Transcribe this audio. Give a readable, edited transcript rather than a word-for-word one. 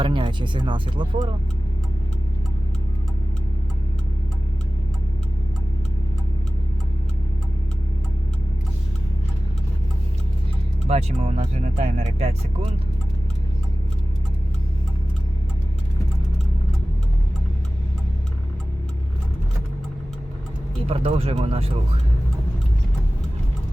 Забороняючий сигнал світлофору. Бачимо, у нас вже на таймері 5 секунд. І продовжуємо наш рух.